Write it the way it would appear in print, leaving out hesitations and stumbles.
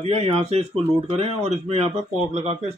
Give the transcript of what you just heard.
दिया। यहाँ से इसको लोड करें और इसमें यहाँ पर कॉर्क लगा के।